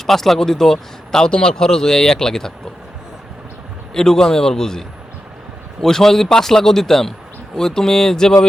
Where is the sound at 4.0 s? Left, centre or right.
Centre.